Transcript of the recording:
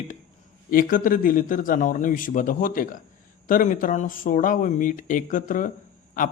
एकत्र दिले तर जनावरांना विषबाधा होते का? तर मित्रांनो, सोडा व मीठ एकत्र.